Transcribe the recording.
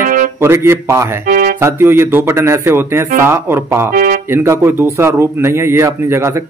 और एक ये पा है। साथियों ये दो बटन ऐसे होते हैं, सा और पा, इनका कोई दूसरा रूप नहीं है, ये अपनी जगह से।